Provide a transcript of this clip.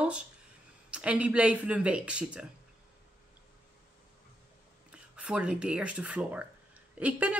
En die bleven een week zitten. Voordat ik de eerste verloor. Ik ben een